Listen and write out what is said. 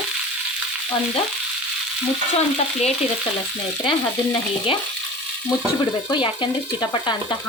ಒಂದು ಮುಚ್ಚುವಂಥ ಪ್ಲೇಟ್ ಇರುತ್ತಲ್ಲ ಸ್ನೇಹಿತರೆ, ಅದನ್ನು ಹೀಗೆ ಮುಚ್ಚಿಬಿಡಬೇಕು. ಯಾಕೆಂದರೆ ಚಿಟಪಟ ಅಂತ.